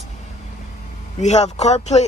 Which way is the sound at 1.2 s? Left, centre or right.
Left.